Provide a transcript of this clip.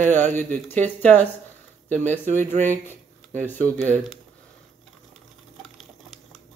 I get the taste test the mystery drink. It's so good.